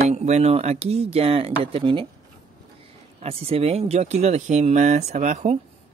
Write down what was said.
Bueno, aquí ya terminé. Así se ve. Yo aquí lo dejé más abajo.